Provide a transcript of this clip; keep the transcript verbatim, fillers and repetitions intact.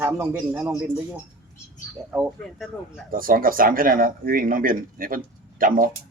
ถามน้องเบนนะน้องเบนไปอยู่ แต่เอา เปลี่ยนตลกแหละ ก็สองกับสามแค่นั้นนะวิ่งน้องเบนเนี่ยเพิ่นจำเอา